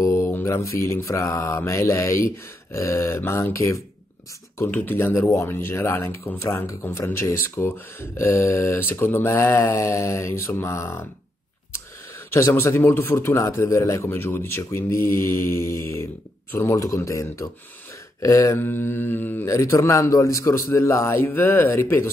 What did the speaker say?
Un gran feeling fra me e lei, ma anche con tutti gli under uomini in generale, anche con Frank, con Francesco. Secondo me, insomma, cioè siamo stati molto fortunati ad avere lei come giudice, quindi sono molto contento. Ritornando al discorso del live, ripeto,